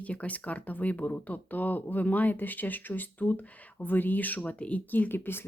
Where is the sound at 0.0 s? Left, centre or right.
Left.